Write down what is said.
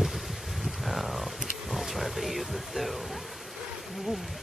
I'll try to use the zoom.